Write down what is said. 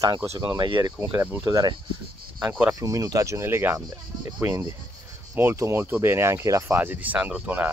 Stanco secondo me ieri, comunque le ha voluto dare ancora più minutaggio nelle gambe e quindi molto molto bene anche la fase di Sandro Tonali.